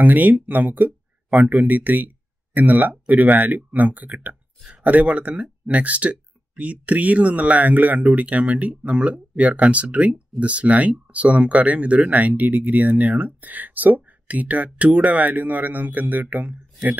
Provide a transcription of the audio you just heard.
അങ്ങനെയും നമുക്ക് 123 എന്നുള്ള ഒരു വാല്യൂ നമുക്ക് കിട്ടാം. അതേപോലെ തന്നെ നെക്സ്റ്റ് P3യിൽ നിന്നുള്ള ആംഗിൾ കണ്ടുപിടിക്കാൻ വേണ്ടി നമ്മൾ we are considering this line. So നമുക്കറിയാം ഇതൊരു 90 ഡിഗ്രി തന്നെയാണ്. സോ തീറ്റ 2യുടെ വാല്യൂ എന്ന് പറയുന്നത് നമുക്ക് എന്ത് കിട്ടും?